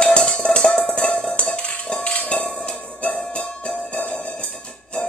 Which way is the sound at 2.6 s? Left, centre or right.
Left.